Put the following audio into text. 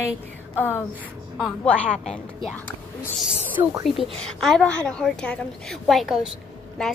Of what happened. Yeah. It was so creepy. I about had a heart attack. White goes,